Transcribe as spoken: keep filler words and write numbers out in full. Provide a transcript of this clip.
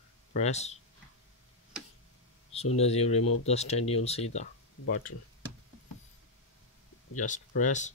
Press. Soon as you remove the stand, you'll see the button. Just press.